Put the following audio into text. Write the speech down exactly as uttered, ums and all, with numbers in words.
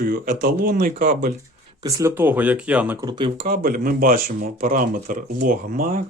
Еталонний кабель. Після того, як я накрутив кабель, ми бачимо параметр log.